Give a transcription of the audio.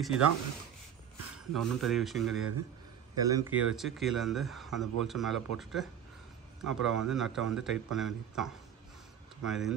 Easy தான், இது ஒன்றும் பெரிய விஷயம் கிடையாது. எல்என் கீயை வச்சு கீழே வந்து அந்த போல்ட்ஸை மேலே போட்டுட்டு அப்புறம் வந்து நட்டை வந்து டைட் பண்ண வேண்டியது தான். நான் இது.